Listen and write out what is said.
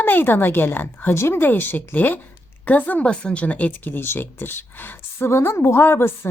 Meydana gelen hacim değişikliği gazın basıncını etkileyecektir. Sıvının buhar basıncı.